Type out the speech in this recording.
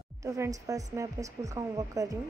तो friends, first मैं अपने स्कूल का होमवर्क कर रही हूँ।